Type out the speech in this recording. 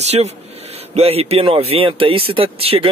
Do RP90 aí, você tá chegando.